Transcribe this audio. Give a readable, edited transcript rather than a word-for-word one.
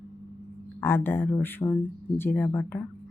আদা, রসুন, জিরা বাটা।